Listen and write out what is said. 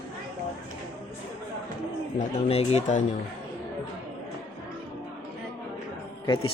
Lahat ng nakikita nyo. Kahit